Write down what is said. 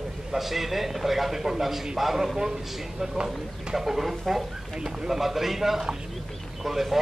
La sede è pregato di portarsi il parroco, il sindaco, il capogruppo, la madrina con le foto.